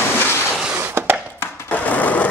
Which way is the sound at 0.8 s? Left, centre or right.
Right.